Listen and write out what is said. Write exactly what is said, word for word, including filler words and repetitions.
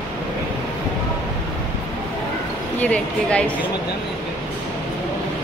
ये देखिए गाइस।